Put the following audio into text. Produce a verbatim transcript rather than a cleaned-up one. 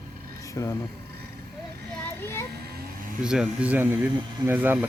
Şuranın güzel, düzenli bir mezarlık.